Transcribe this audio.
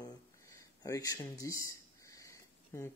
avec Shrimp 10. Donc